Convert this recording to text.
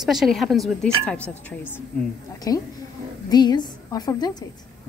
Especially happens with these types of trays. Okay, these are for dentate.